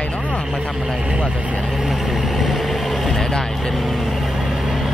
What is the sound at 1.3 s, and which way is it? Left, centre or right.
Speech, right.